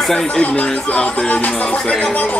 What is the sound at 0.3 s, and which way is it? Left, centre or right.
Speech, left.